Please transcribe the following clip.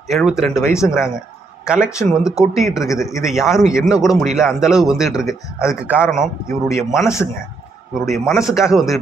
72 வயசுங்கிறாங்க. Collection வந்து கொட்டிக்கிட்டு இருக்குது. இதை யாரும் என்ன கூட முடியல, அந்த அளவு வந்துகிட்டு இருக்கு. அதுக்கு காரணம் இவருடைய மனசுங்க. இவருடைய மனசுக்காக வந்துகிட்டு.